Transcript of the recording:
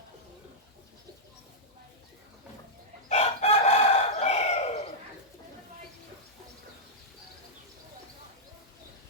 (no speech)